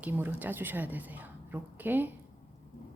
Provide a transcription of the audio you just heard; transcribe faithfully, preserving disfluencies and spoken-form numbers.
느낌으로 짜주셔야 되세요. 이렇게.